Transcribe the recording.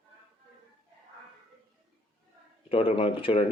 Total మనకు చూడండి.